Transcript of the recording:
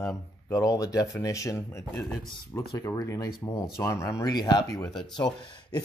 Got all the definition. It looks like a really nice mold, so I'm really happy with it. So if